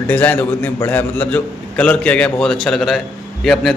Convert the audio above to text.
Design देखो कितनी बढ़िया है, मतलब जो कलर किया गया है बहुत अच्छा लग रहा है। ये अपने।